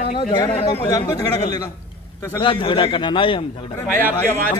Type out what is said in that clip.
Game खत्म हो जाने तो झगड़ा कर लेना। झगड़ा करना ना, हम झगड़ा। भाई आपकी आवाज।